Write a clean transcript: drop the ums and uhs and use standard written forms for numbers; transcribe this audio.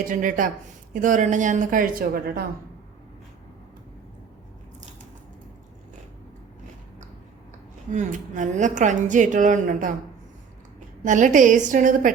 ആയിട്ടുണ്ട് കേട്ടോ. ഇതൊരെണ്ണം ഞാനൊന്ന് കഴിച്ചു നോക്കട്ടെ കേട്ടോ. നല്ല ക്രഞ്ചി ആയിട്ടുള്ള കേട്ടോ. നല്ല ടേസ്റ്റാണ് ഇത്.